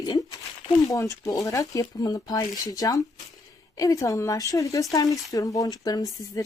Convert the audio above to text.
Kum boncuklu olarak yapımını paylaşacağım. Evet hanımlar, şöyle göstermek istiyorum boncuklarımı sizlere.